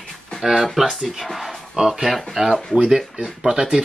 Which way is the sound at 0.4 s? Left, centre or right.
Centre.